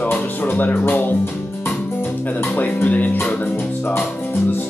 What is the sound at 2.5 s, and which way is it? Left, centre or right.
Music, left.